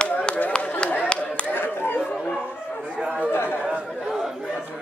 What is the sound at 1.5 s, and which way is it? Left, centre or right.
Chatter, left.